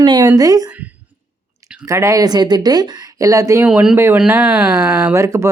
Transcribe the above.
எண்ணெயை வந்து கடாயில் சேர்த்துட்டு எல்லாத்தையும் ஒன் பை ஒன்னாக வறுக்க.